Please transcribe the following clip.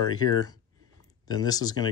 Right here, then this is going to